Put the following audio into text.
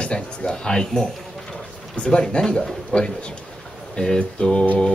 したいんですが、はい。もうズバリ何が悪いんでしょう。